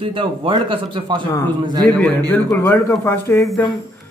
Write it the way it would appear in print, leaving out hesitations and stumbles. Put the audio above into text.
तरफ वर्ल्ड का सबसे fastest cruise missile है, ये भी है बिल्कुल वर्ल्ड का फास्ट एकदम।